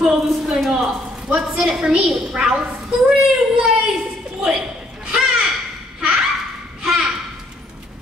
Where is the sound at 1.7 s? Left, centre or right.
Centre.